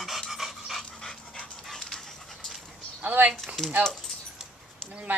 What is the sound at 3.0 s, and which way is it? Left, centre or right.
Speech, right.